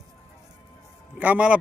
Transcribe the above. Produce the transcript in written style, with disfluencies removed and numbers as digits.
कामाला.